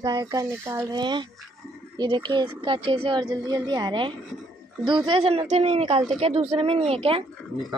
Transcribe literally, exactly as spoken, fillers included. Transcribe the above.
गाय का निकाल रहे हैं। ये देखिए इसका अच्छे से और जल्दी जल्दी आ रहा है। दूसरे से नहीं निकालते क्या? दूसरे में नहीं है क्या? निकाल।